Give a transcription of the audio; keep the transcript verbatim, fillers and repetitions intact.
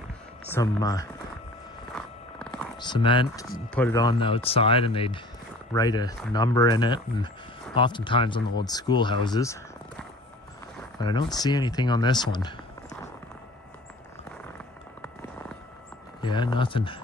some uh, cement, put it on the outside, and they'd write a number in it, and oftentimes on the old schoolhouses. But I don't see anything on this one. Yeah, nothing.